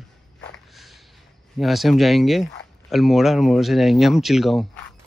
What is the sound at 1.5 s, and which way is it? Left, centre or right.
Speech, centre.